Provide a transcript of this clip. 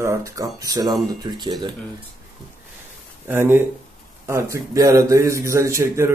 Artık Abdüselam da Türkiye'de. Evet. Yani artık bir aradayız. Güzel içerikler.